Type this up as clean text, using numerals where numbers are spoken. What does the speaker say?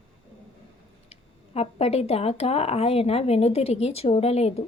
అప్పటిదాకా ఆయన వెనుదిరిగి చూడలేదు.